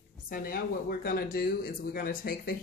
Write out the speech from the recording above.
So now what we're gonna do is we're gonna take the